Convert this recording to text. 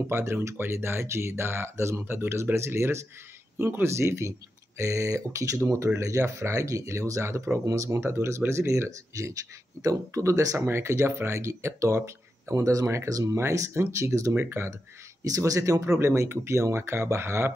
O padrão de qualidade das montadoras brasileiras. Inclusive, o kit do motor da Diafrag, ele é usado por algumas montadoras brasileiras, gente. Então, tudo dessa marca Diafrag é top, é uma das marcas mais antigas do mercado. E se você tem um problema aí que o peão acaba rápido,